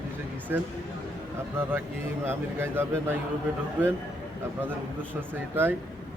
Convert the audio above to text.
গেছেন, আপনারা কি আমেরিকায় যাবেন না ইউরোপে ঢুকবেন? আপনাদের উদ্দেশ্য হচ্ছে এটাই।